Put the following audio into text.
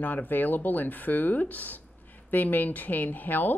Not available in foods. They maintain health.